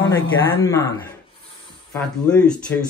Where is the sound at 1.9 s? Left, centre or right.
Centre.